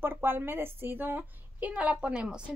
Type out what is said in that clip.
Por cuál me decido y no la ponemos.